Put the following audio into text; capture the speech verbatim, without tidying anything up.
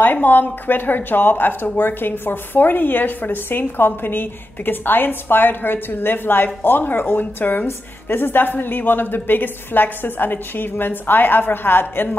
My mom quit her job after working for forty years for the same company because I inspired her to live life on her own terms. This is definitely one of the biggest flexes and achievements I ever had in my